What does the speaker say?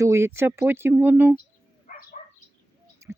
Чується потім воно.